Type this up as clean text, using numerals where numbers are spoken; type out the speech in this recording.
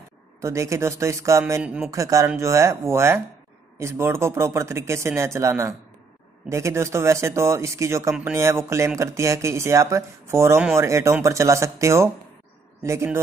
तो देखिए दोस्तों, इसका मेन मुख्य कारण जो है वो है इस बोर्ड को प्रॉपर तरीके से न चलाना। देखिए दोस्तों, वैसे तो इसकी जो कंपनी है वो क्लेम करती है कि इसे आप 4 ओम और 8 ओम पर चला सकते हो, लेकिन।